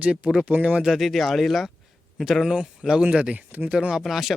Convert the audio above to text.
जे पूर्ण पोंग्यामध्ये जाते ते आळीला मित्रांनो लागून जाते. तर मित्रांनो, आपण अशा.